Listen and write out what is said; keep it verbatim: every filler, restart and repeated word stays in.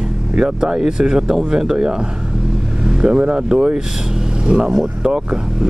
Já tá aí, vocês já estão vendo aí, ó. Câmera dois na motoca.